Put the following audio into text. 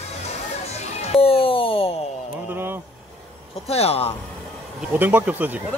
오. 마음에 들어? 좋다야. 이제 오뎅밖에 없어 지금.